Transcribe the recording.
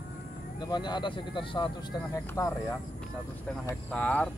Depannya ada sekitar 1,5 hektar ya, 1,5 hektar.